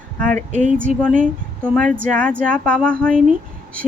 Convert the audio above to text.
আর এই জীবনে তোমার যা যা পাওয়া হয়নি।